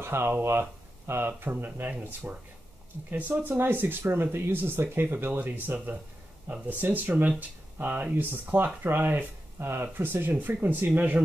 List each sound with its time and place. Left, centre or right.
0.0 s speech: right